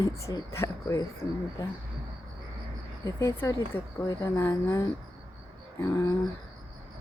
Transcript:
싫다고 했습니다. 새소리 듣고 일어나는.